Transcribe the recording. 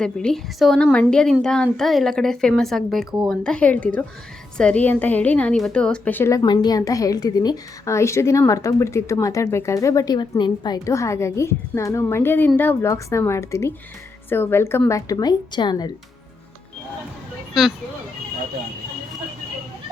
ಬಿಡಿ. ಸೊ ನಮ್ಮ ಮಂಡ್ಯದಿಂದ ಅಂತ ಎಲ್ಲ ಕಡೆ ಫೇಮಸ್ ಆಗಬೇಕು ಅಂತ ಹೇಳ್ತಿದ್ರು. ಸರಿ ಅಂತ ಹೇಳಿ ನಾನು ಇವತ್ತು ಸ್ಪೆಷಲಾಗಿ ಮಂಡ್ಯ ಅಂತ ಹೇಳ್ತಿದ್ದೀನಿ. ಇಷ್ಟು ದಿನ ಮರ್ತೋಗ್ಬಿಡ್ತಿತ್ತು ಮಾತಾಡಬೇಕಾದ್ರೆ, ಬಟ್ ಇವತ್ತು ನೆನಪಾಯಿತು. ಹಾಗಾಗಿ ನಾನು ಮಂಡ್ಯದಿಂದ ವ್ಲಾಗ್ಸ್ನ ಮಾಡ್ತೀನಿ. So welcome back to my channel.